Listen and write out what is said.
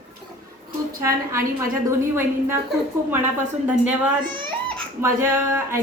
खूप छान आणि माझ्या दोन्ही वहिनींना खूप खूप मनापासून धन्यवाद. माझ्या.